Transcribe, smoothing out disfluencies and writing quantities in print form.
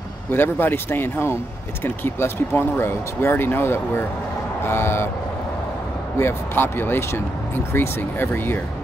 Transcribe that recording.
With everybody staying home, it's going to keep less people on the roads. We already know that we have population increasing every year.